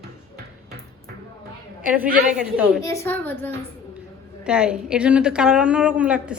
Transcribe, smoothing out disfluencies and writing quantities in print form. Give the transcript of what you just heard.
এটা ফ্রিজে রেখে দিতে হবে। শরবত বানাইছি। তাই এর জন্য তো কালার অন্যরকম লাগতেছে।